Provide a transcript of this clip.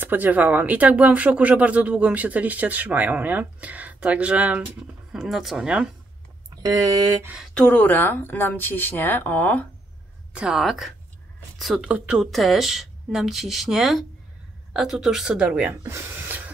Spodziewałam. I tak byłam w szoku, że bardzo długo mi się te liście trzymają, nie? Także, no co, nie? Tu rura nam ciśnie, o, tak. Co, o, tu też nam ciśnie, a tu to już sobie daruję.